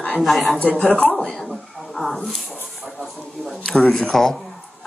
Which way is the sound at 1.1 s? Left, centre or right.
Centre.